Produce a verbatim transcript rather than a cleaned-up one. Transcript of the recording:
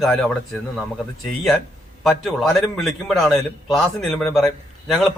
കാലം അവിടെ ചെന്ന് നമുക്കത് ചെയ്യാൻ പറ്റുള്ളൂ. പലരും വിളിക്കുമ്പോഴാണേലും ക്ലാസ്സിൽ ചെല്ലുമ്പോഴും പറയും ഞങ്ങൾ.